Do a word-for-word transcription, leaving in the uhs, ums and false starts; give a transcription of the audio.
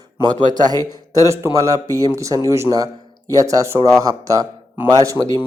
महत्त्वाचं आहे, तरच तुम्हाला पी एम किसान योजना याचा सोळावा हप्ता मार्चमध्ये.